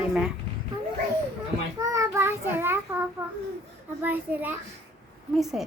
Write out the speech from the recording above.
ดีไหม ทำไม ก็ระบายเสร็จแล้วพอระบายเสร็จแล้ว ไม่เสร็จ